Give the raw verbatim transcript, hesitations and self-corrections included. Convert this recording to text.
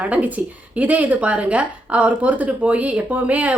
அடங்குச்சு. இதே இது பாருங்க, அவர் பொறுத்துட்டு போய் எப்போவுமே.